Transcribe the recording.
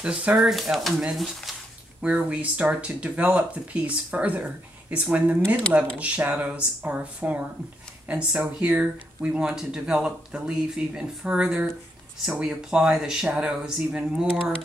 The third element where we start to develop the piece further is when the mid-level shadows are formed. And so here we want to develop the leaf even further, so we apply the shadows even more.